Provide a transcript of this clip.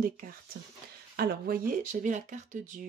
Des cartes. Alors, voyez, j'avais la carte du